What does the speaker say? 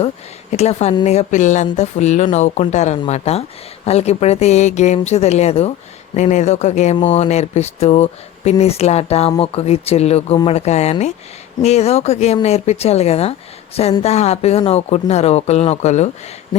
ఇట్లా ఫన్నీగా పిల్లలంతా ఫుల్ నవ్వుకుంటారనమాట. వాళ్ళకి ఇప్పుడైతే ఏ గేమ్స్ తెలియదు. నేను ఏదో ఒక గేమ్ నేర్పిస్తూ పిన్నిస్లాట, మొక్కు గిచ్చుళ్ళు, గుమ్మడికాయ అని ఏదో ఒక గేమ్ నేర్పించాలి కదా. సో ఎంత హ్యాపీగా నవ్వుకుంటున్నారు ఒకరినొకరు.